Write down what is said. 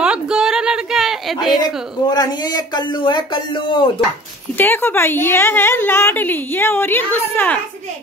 बहुत गोरा लड़का है। देखो गोरा नहीं है, ये कल्लू है, कल्लू। देखो भाई ये है लाडली, ये और ये गुस्सा।